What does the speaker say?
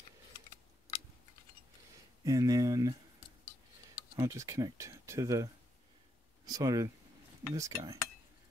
And then I'll just connect to the solder this guy.